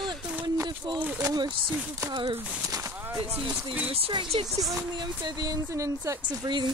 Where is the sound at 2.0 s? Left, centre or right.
Right.